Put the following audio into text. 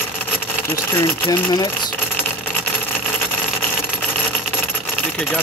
Just turned 10 minutes. I think I got